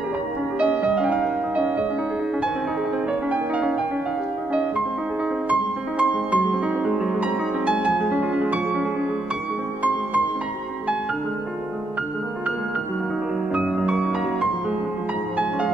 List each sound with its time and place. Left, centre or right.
0.6 s music: right
3.1 s music: right
6.3 s music: right
13.5 s music: right